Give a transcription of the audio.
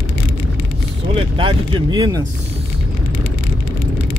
Soledade de Minas.